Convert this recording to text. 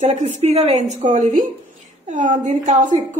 చాలా క్రిస్పీగా వేయించుకోవాలి ఇవి. దీనికి కావాల్సిన ఎక్కువ.